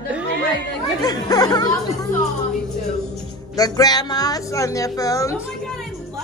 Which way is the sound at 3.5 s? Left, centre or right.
Centre.